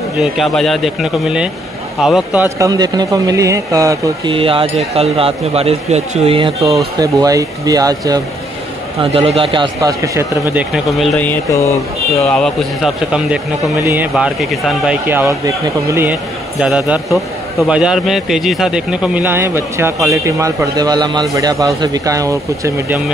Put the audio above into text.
जो क्या बाज़ार देखने को मिले हैं। आवक तो आज कम देखने को मिली है क्योंकि आज कल रात में बारिश भी अच्छी हुई है, तो उससे बुआई भी आज दलोदा के आसपास के क्षेत्र में देखने को मिल रही है, तो आवक उस हिसाब से कम देखने को मिली है। बाहर के किसान भाई की आवक देखने को मिली है ज़्यादातर। तो बाज़ार में तेज़ी सा देखने को मिला है। अच्छा क्वालिटी माल, पर्दे वाला माल बढ़िया भाव से बिका है और कुछ मीडियम में।